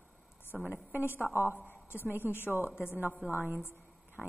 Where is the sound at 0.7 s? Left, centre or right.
Left.